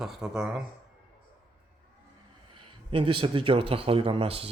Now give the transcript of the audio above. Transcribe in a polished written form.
Taxtadan. İndi isə digər otaqları ilə mən sizi.